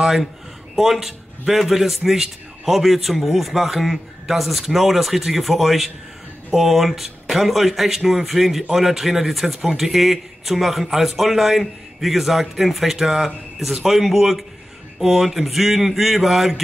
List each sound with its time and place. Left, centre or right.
0.0 s a man's voice: centre